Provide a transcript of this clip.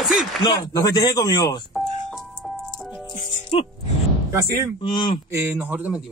Sí. No, no festejes conmigo vos. Casim, nosotros te mentimos.